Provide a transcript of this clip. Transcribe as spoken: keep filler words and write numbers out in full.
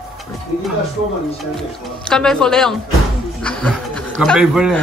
你给他说吧，你先别说。干杯 for Leon。干杯 for Leon。